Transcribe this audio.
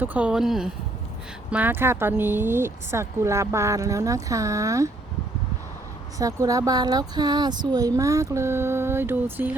ทุกคน มาค่ะตอนนี้ซากุระบานแล้วนะคะ ซากุระบานแล้วค่ะ สวยมากเลย ดูสิ